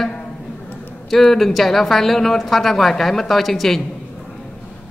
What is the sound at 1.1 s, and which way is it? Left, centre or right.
A man's voice, centre.